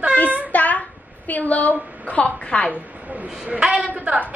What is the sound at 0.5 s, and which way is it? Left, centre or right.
Child singing, left.